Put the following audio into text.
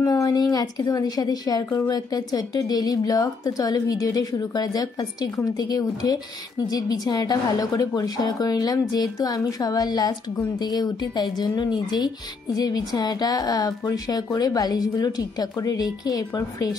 Morning, আজকে তোমাদের সাথে শেয়ার করব একটা ছোট্ট ডেলি ব্লগ। তো চলো ভিডিওটা শুরু করা যাক। ফার্স্টে ঘুম থেকে উঠে নিজের বিছানাটা ভালো করে পরিষ্কার করে নিলাম। যেহেতু আমি সবার লাস্ট ঘুম থেকে উঠি, তাই জন্য নিজেই নিজের বিছানাটা পরিষ্কার করে বালিশগুলো ঠিকঠাক করে রেখে এরপর ফ্রেশ।